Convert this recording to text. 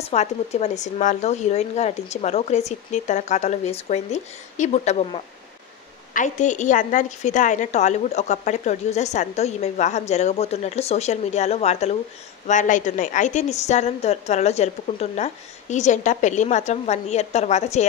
స్వాతిముత్యం అనే సినిమాలో హీరోయిన్గా నటించి మరో క్రేజ్ హిట్ని తన ఖాతాలో వేసుకుంది ఈ బుట్టబొమ్మ. అయితే ఈ అందానికి ఫిదా అయిన టాలీవుడ్ ఒకప్పటి ప్రొడ్యూసర్ సన్తో ఈమె వివాహం జరగబోతున్నట్లు సోషల్ మీడియాలో వార్తలు వైరల్ అవుతున్నాయి. అయితే నిశ్చితార్థం త్వరలో జరుపుకుంటున్న ఈ జంట పెళ్లి మాత్రం 1 ఇయర్ తర్వాత.